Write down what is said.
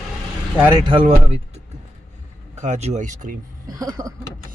Carrot halwa with kaju ice cream.